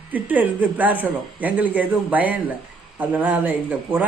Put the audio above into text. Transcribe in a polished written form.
கிட்ட இருந்து பேசுகிறோம், எங்களுக்கு எதுவும் பயம் இல்லை. அதனால் இந்த.